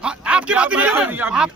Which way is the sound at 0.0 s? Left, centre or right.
Centre.